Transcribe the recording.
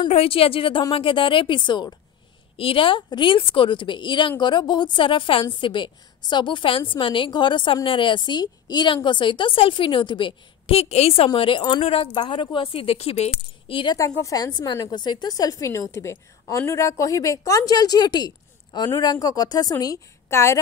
ରହିଛି ଆଜିର ଧମାକେଦାର ଏପିସୋଡ। ଇରା ରିଲ୍ସ କରୁଥିବେ। ଇରାଙ୍କର ବହୁତ ସାରା ଫ୍ୟାନ୍ସ ଥିବେ। ସବୁ ଫ୍ୟାନ୍ସ ମାନେ ଘର ସାମ୍ନାରେ ଆସି ଇରାଙ୍କ ସହିତ ସେଲ୍ଫି ନେଉଥିବେ। ଠିକ୍ ଏହି ସମୟରେ ଅନୁରାଗ ବାହାରକୁ ଆସି ଦେଖିବେ ଇରା ତାଙ୍କ ଫ୍ୟାନ୍ସ ମାନଙ୍କ ସହିତ ସେଲ୍ଫି ନେଉଥିବେ। ଅନୁରାଗ କହିବେ, କ'ଣ ଚାଲିଛି ଏଠି? ଅନୁରାଗଙ୍କ କଥା ଶୁଣି କାୟରା।